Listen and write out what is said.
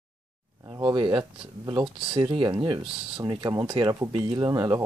Här har vi ett blått sirenljus som ni kan montera på bilen eller ha.